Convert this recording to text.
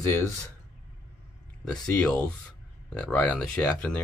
Is the seals that ride on the shaft in there.